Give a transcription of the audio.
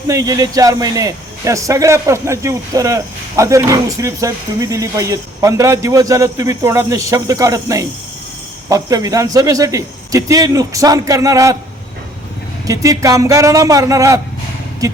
नाही गेले 4 महिने. या सगळ्या प्रश्नाची उत्तरं आदरणीय मुश्रीफ साहेब तुम्ही दिली पाहिजेत. 15 दिवस झालं तुम्ही तोंडातने शब्द काढत नाही. फक्त विधानसभेसाठी किती नुकसान करणार आहात, किती कामगारांना मारणार आहात?